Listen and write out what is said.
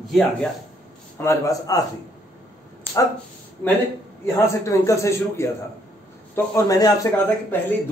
ये आ गया हमारे पास आखिरी। अब मैंने यहां से ट्विंकल से शुरू किया था तो, और मैंने आपसे कहा था कि पहली।